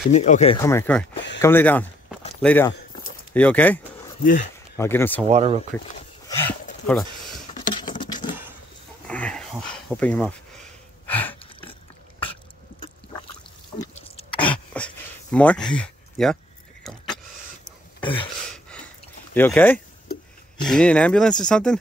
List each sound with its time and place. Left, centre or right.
0.1 s speech: left; by 1.0 s centre
1.1 s speech: left
1.4 s speech: centre
4.2 s speech: left
4.7 s speech: centre
5.3 s speech: centre
7.5 s patter: centre
9.0 s speech: centre
11.1 s a sound: centre
14.3 s a sound: centre
15.3 s speech: centre
16.8 s vehicle: centre
18.0 s a sound: centre
19.3 s speech: centre